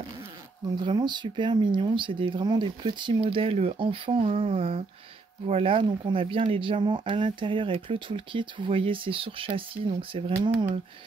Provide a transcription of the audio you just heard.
Donc vraiment super mignon, c'est vraiment des petits modèles enfants, hein, voilà, donc on a bien les diamants à l'intérieur avec le toolkit. Vous voyez, c'est sur châssis, donc c'est vraiment